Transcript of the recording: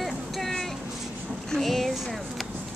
Is.